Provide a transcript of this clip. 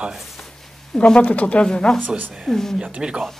はい。頑張って撮ったやつやな。そうですね。やってみるか。